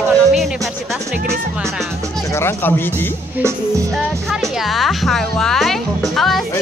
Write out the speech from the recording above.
Ekonomi Universitas Negeri Semarang. Sekarang kami di Karya Highway Oasis.